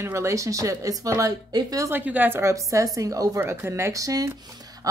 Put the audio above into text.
Relationship. It feels like you guys are obsessing over a connection.